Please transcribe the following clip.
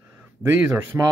These are small.